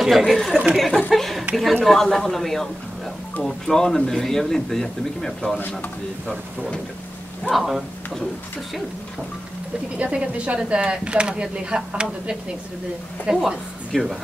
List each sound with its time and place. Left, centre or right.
0.0 s a man's voice: centre
7.5 s speech: centre
10.1 s speech: right
13.9 s a man's voice: centre